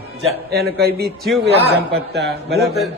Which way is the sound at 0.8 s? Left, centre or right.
Right.